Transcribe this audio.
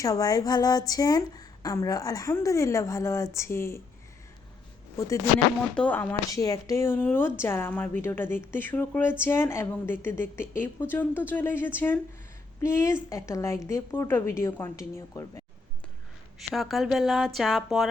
সবাই ভালো আছেন, আমরা আলহামদুলিল্লাহ ভালো আছি। প্রতিদিনের মতো আমার সেই একটাই অনুরোধ, যারা আমার ভিডিওটা দেখতে শুরু করেছেন এবং দেখতে দেখতে এই পর্যন্ত চলে এসেছেন, প্লিজ একটা লাইক দিয়ে পুরোটা ভিডিও কন্টিনিউ করবেন। সকালবেলা চা পড়া।